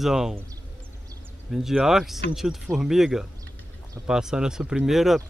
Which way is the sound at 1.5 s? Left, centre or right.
Centre.